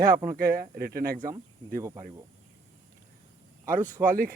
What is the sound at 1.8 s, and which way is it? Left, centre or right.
Speech, centre.